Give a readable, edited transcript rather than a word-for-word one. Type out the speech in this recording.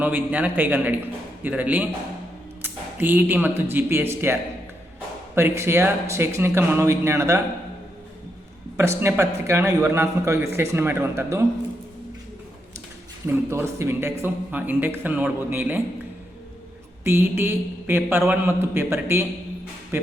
ಮನೋವಿಜ್ಞಾನ ಕೈಗನ್ನಡಿ. ಇದರಲ್ಲಿ TET ಮತ್ತು GPSTR ಪರೀಕ್ಷೆಯ ಶೈಕ್ಷಣಿಕ ಮನೋವಿಜ್ಞಾನದ ಪ್ರಶ್ನೆ ಪತ್ರಿಕೆಯನ್ನು ವಿವರಣಾತ್ಮಕವಾಗಿ ವಿಶ್ಲೇಷಣೆ ಮಾಡಿರುವಂಥದ್ದು ನಿಮ್ಗೆ ತೋರಿಸ್ತೀವಿ. ಇಂಡೆಕ್ಸು, ಆ ಇಂಡೆಕ್ಸನ್ನು ನೋಡ್ಬೋದು ನೀವು ಇಲ್ಲಿ. TET paper 1 ಮತ್ತು ಪೇಪರ್ ಟಿ.